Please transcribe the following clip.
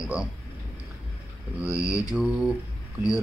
ये जो क्लियर।